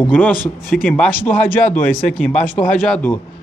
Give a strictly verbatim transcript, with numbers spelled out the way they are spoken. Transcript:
O grosso fica embaixo do radiador, esse aqui, embaixo do radiador.